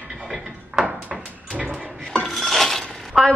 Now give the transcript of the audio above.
I